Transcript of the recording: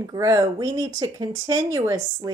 Grow. We need to continuously